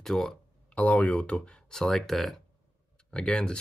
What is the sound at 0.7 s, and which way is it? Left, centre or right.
Speech, centre.